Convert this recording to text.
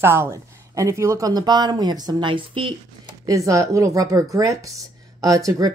Solid. And if you look on the bottom, we have some nice feet. There's little rubber grips to grip.